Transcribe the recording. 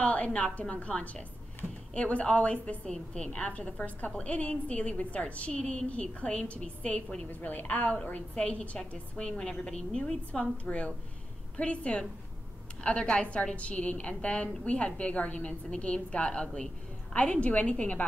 And knocked him unconscious. It was always the same thing. After the first couple innings, Daly would start cheating. He'd claim to be safe when he was really out, or he'd say he checked his swing when everybody knew he'd swung through. Pretty soon, other guys started cheating, and then we had big arguments and the games got ugly. I didn't do anything about